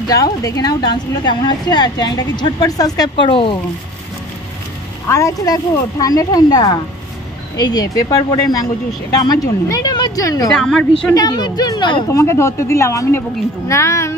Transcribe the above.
যাও দেখে নাও ডান্সগুলো কেমন হচ্ছে, আর চ্যানেলটাকে ঝটপট সাবস্ক্রাইব করো। আর আছে দেখো ঠান্ডা ঠান্ডা এই যে পেপার বোর্ডের ম্যাঙ্গো জুস, এটা আমার জন্য। এটা আমার জন্য, এটা আমার ভীষণ প্রিয়। আরে তোমাকে ধরতে দিলাম, আমি নেবো কিন্তু। না।